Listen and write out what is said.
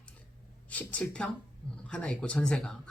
17평 하나 있고 전세가.